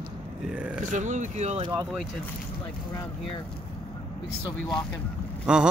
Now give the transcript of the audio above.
Yeah. Because normally we could go like all the way to like around here. We could still be walking. Uh-huh.